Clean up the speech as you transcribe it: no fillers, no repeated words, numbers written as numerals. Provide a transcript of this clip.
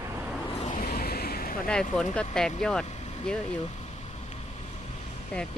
พอได้ฝนก็แตกยอดเยอะอยู่ แตก